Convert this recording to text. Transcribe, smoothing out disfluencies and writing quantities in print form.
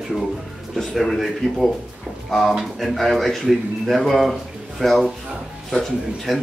To just everyday people. And I have actually never felt such an intense.